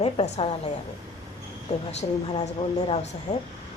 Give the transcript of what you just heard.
प्रसादाला यावे. तेव्हा श्री महाराज बोलले, रावसाहेब.